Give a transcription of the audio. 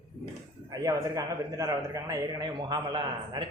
ஐயா வந்திருக்காங்க, விருந்தினராக வந்திருக்காங்கன்னா ஏற்கனவே முகாமெல்லாம் நடத்தி.